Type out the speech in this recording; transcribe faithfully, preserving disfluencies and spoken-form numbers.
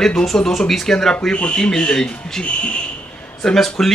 दो सौ दो सौ बीस के अंदर आपको ये कुर्ती मिल जाएगी। जी। सर मैं खुली।